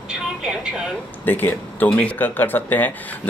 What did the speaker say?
देखिए तो मिक्स कर सकते हैं।